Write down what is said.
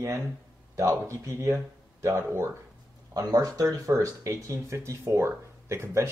en.wikipedia.org. On March 31st, 1854, the Convention